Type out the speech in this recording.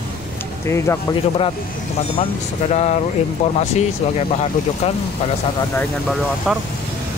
Tidak begitu berat teman-teman, sekedar informasi sebagai bahan rujukan pada saat Anda ingin beli motor.